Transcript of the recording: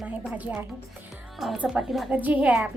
आहे, भाजी आहे, चपाती भाकर जी हे आहे.